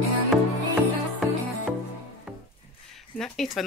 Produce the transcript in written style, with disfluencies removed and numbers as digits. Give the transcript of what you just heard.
Na, itt van.